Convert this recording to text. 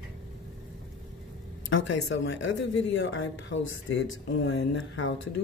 Okay, so my other video I posted on how to do